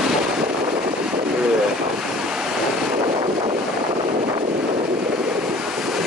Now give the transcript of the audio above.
Yeah.